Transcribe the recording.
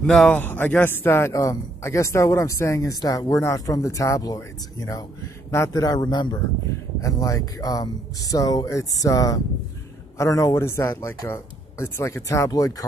No, I guess that what I'm saying is that we're not from the tabloids, you know, not that I remember. And like, so it's, I don't know, what is that? Like it's like a tabloid.